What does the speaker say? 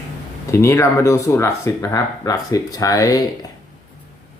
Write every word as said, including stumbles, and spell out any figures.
ทีนี้เรามาดูสูตรหลักสิบนะครับ หลักสิบใช้